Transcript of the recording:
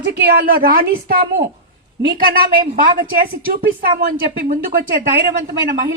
రాజకీయాల్లో రాణిస్తాము, మీకన్నా మేము బాగా చేసి చూపిస్తాము అని చెప్పి ముందుకొచ్చే ధైర్యవంతమైన మహిళ.